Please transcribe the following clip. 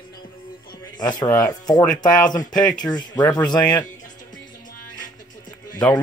That's right, 40,000 pictures represent. Don't